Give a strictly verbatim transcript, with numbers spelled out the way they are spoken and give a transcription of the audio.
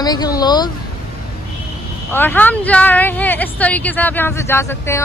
लोग और हम जा रहे हैं इस तरीके से, आप यहाँ से जा सकते हैं।